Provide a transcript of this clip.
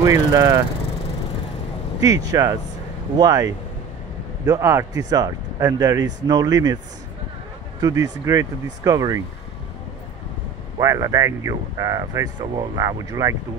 Will teach us why the art is art and there is no limits to this great discovery. Well, thank you. First of all, I would like to